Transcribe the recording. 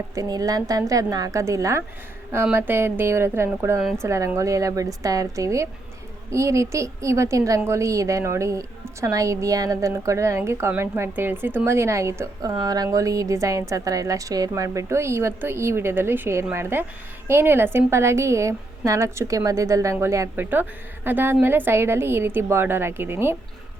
ಹಾಕ್ತೀನಿ, ಇಲ್ಲ ಅಂತಂದರೆ ಅದನ್ನ ಹಾಕೋದಿಲ್ಲ. ಮತ್ತು ದೇವ್ರ ಹತ್ರನೂ ಕೂಡ ಒಂದೊಂದು ಸಲ ರಂಗೋಲಿ ಎಲ್ಲ ಬಿಡಿಸ್ತಾ ಇರ್ತೀವಿ. ಈ ರೀತಿ ಇವತ್ತಿನ ರಂಗೋಲಿ ಇದೆ ನೋಡಿ, ಚೆನ್ನಾಗಿದೆಯಾ ಅನ್ನೋದನ್ನು ಕೂಡ ನನಗೆ ಕಾಮೆಂಟ್ ಮಾಡಿ ತಿಳಿಸಿ. ತುಂಬ ದಿನ ಆಗಿತ್ತು ರಂಗೋಲಿ ಡಿಸೈನ್ಸ್ ಆ ಥರ ಎಲ್ಲ ಶೇರ್ ಮಾಡಿಬಿಟ್ಟು, ಇವತ್ತು ಈ ವಿಡಿಯೋದಲ್ಲಿ ಶೇರ್ ಮಾಡಿದೆ. ಏನೂ ಇಲ್ಲ, ಸಿಂಪಲಾಗಿ 4 ಚುಕ್ಕೆ ಮಧ್ಯದಲ್ಲಿ ರಂಗೋಲಿ ಹಾಕ್ಬಿಟ್ಟು ಅದಾದಮೇಲೆ ಸೈಡಲ್ಲಿ ಈ ರೀತಿ ಬಾರ್ಡರ್ ಹಾಕಿದ್ದೀನಿ.